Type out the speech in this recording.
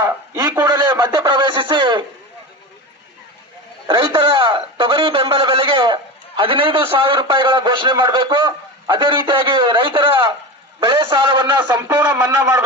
ಈ ಕೂಡಲೇ ಮಧ್ಯಪ್ರವೇಶಿಸಿ ರೈತರ ತೊಗರಿ ಬೆಂಬಲ ಬೆಲೆಗೆ 15,000 ರೂಪಾಯಿಗಳ ಘೋಷಣೆ ಮಾಡಬೇಕು. ಅದೇ ರೀತಿಯಾಗಿ ರೈತರ ಬೆಳೆ ಸಾಲವನ್ನ ಸಂಪೂರ್ಣ ಮನ್ನಾ ಮಾಡಬೇಕು.